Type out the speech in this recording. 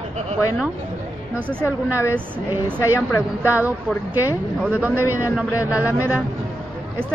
Bueno, no sé si alguna vez se hayan preguntado por qué o de dónde viene el nombre de la Alameda. Este